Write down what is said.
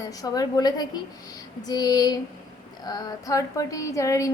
সবার বলে থাকি যে থার্ড পার্টি যারা।